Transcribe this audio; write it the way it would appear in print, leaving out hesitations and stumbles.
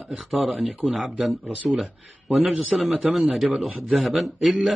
اختار أن يكون عبدا رسولا. والنبي صلى الله عليه وسلم تمنى جبل أحد ذهبا إلا.